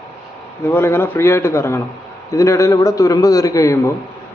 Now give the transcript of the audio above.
ഇതുപോലെ ഇങ്ങനെ ഫ്രീ ആയിട്ട് കറങ്ങണം. ഇതിന്റെ ഇടയിൽ ഇവിടെ തുരുമ്പ് കയറി കഴിയുമ്പോൾ